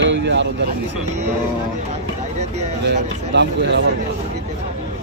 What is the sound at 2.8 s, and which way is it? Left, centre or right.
Speech, right.